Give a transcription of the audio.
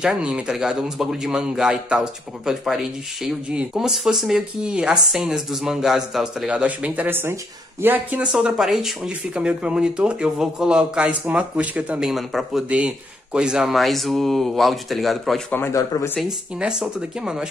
De anime, tá ligado? Uns bagulho de mangá e tal, tipo papel de parede cheio de, como se fosse meio que as cenas dos mangás e tal, tá ligado? Eu acho bem interessante. E aqui nessa outra parede, onde fica meio que meu monitor, eu vou colocar espuma acústica também, mano, pra poder coisar mais o áudio, tá ligado? Pro áudio ficar mais da hora pra vocês. E nessa outra daqui, mano, eu acho